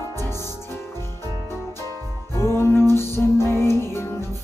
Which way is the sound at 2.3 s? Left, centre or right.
Left.